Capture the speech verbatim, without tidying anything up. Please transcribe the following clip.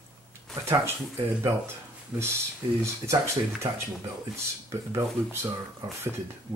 Attached uh, belt. This is, it's actually a detachable belt, it's but the belt loops are, are fitted.